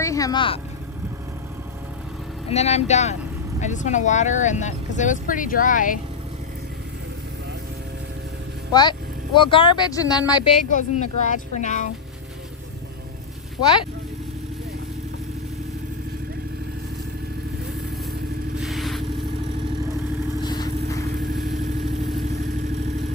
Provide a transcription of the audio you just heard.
Him up. And then I'm done. I just want to water and that, because it was pretty dry. What? Well, garbage, and then my bag goes in the garage for now. What?